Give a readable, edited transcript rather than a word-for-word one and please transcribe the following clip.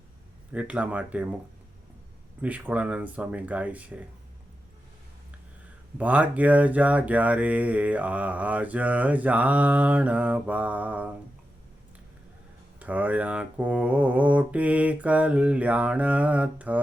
એટલા માટે નિષ્કુળાનંદ સ્વામી ગાય છે, ભાગ્ય જાગ્યા રે આજ જાણવા, થયા કોટી કલ્યાણ.